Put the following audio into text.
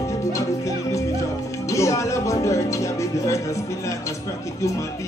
Everybody telling me to drop. We all have a dirty, I be the earth and spin like a sprocket human being.